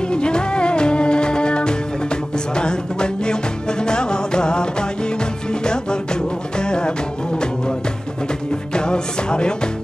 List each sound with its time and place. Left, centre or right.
0.1 s music: left
8.7 s music: left